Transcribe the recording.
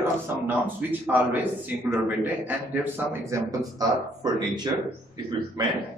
There are some nouns which always singular bete, and there some examples are furniture, equipment.